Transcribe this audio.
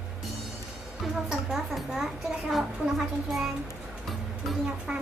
然后粉盒粉盒，这个时候不能画圈圈，一定要画。